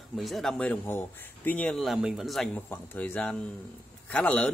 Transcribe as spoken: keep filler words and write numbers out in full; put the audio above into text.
Mình rất đam mê đồng hồ. Tuy nhiên là mình vẫn dành một khoảng thời gian khá là lớn.